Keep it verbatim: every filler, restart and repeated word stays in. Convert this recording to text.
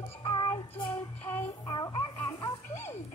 I J K L M N O P.